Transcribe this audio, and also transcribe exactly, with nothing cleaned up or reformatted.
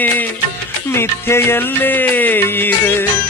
മിഥ്യയല്ലേ ഇത്?